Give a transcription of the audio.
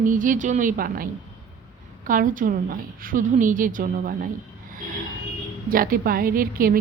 নিজের জন্যই বানাই, কারোর জন্য নয়, শুধু নিজের জন্য বানাই, যাতে বাইরের।